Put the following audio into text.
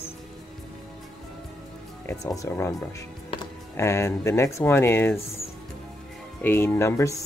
It's also a round brush. And the next one is a number